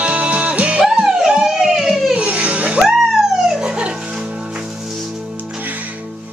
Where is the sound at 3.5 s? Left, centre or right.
Centre.